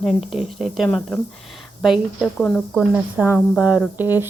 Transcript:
Taste అయితే మాత్రం బయట కొనుక్కున్న సాంబారు టేస్ట్.